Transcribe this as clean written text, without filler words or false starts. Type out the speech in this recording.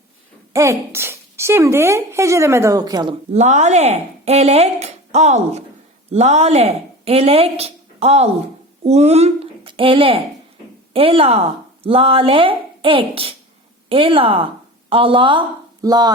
Ek. Şimdi hecelemeden okuyalım. Lale, elek, al. Lale, elek, al. Un, ele. Ela, lale, ek. Ela, ala, la.